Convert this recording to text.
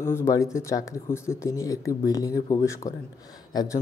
বাড়িতে চাকরি খুঁজতে তিনি একটি বিল্ডিংয়ে প্রবেশ করেন। একজন।